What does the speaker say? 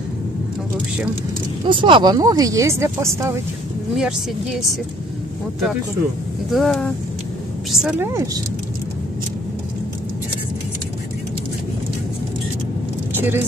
В общем, ну, Слава, ноги есть де поставить в Мерседесе. Вот так вот. Да ты что? Да. Представляешь? Через